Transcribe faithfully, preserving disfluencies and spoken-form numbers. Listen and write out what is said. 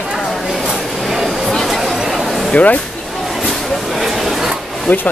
You right? Which one?